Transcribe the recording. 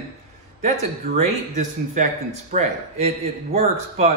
That's a great disinfectant spray. It works, but